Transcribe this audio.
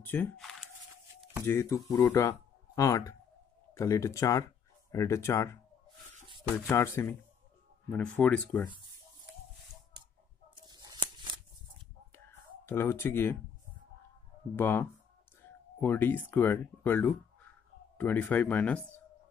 হচ্ছে যেহেতু পুরোটা 8, তাহলে এটা 4 আর এটা 4, তাহলে 4 সেমি মানে 4 স্কোয়ার। তাহলে হচ্ছে গিয়ে বা OD square equal to 25 minus।